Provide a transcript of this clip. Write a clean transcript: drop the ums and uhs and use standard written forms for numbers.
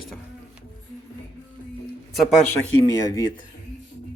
Це перша хімія від.